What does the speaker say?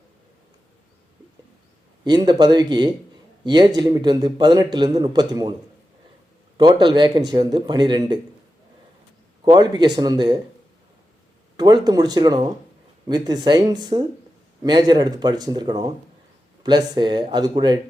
இந்த பதவிக்கு age limit வந்து 18லேருந்து 33. டோட்டல் வேக்கன்சி வந்து 12. குவாலிஃபிகேஷன் வந்து 12th முடிச்சிருக்கணும், with science major எடுத்து படிச்சிருந்துருக்கணும். ப்ளஸ்ஸு அது கூட.